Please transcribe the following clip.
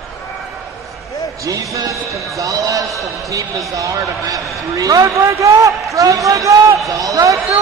Jesus Gonzalez from Team Nazar to mat 3. Drive leg up! Drive leg up! Drive through.